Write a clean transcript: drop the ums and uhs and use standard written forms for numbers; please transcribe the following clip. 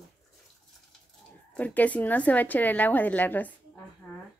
Porque si no se va a echar el agua del arroz. Ajá.